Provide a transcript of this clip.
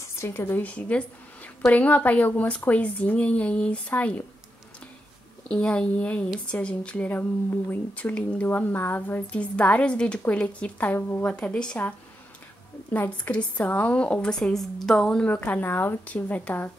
32 GB. Porém, eu apaguei algumas coisinhas e aí saiu. E aí é esse, gente, ele era muito lindo, eu amava. Fiz vários vídeos com ele aqui, tá? Eu vou até deixar na descrição, ou vocês vão no meu canal, que vai estar.